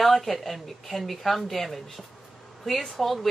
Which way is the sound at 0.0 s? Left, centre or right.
Centre.